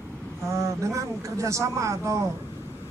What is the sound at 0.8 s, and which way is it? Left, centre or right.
A man's voice, right.